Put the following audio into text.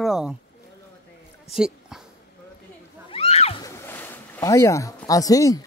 Sí. Vaya, así.